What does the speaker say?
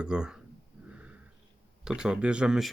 To co, bierzemy się.